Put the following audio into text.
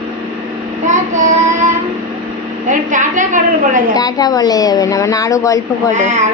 Tata. Tata কারোর বলা যাবে? টাটা বলা যাবে না, মানে আরো গল্প করো। হ্যাঁ।